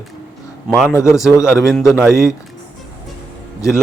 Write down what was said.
महानगरसेवक अरविंद नाईक, जिल्हा.